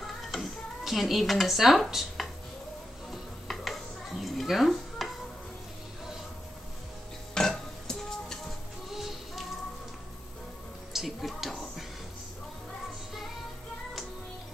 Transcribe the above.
Can't even this out. Here we go. Take a good dollop.